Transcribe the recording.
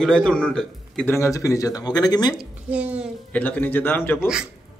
Kilo అయితే ఉండి ఉంటుంది. ఇద్దరం కలిసి ఫినిష్ చేద్దాం, ఓకేనా కిమ్మి? ఎట్లా ఫినిష్ చేద్దాం చెప్పు.